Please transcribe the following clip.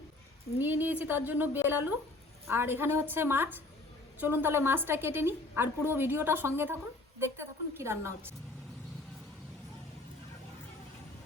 নিয়ে নিয়েছি তার জন্য বেল আলু, আর এখানে হচ্ছে মাছ। চলুন তাহলে মাছটা কেটে নিই, আর পুরো ভিডিওটা সঙ্গে থাকুন, দেখতে থাকুন কি রান্না হচ্ছে।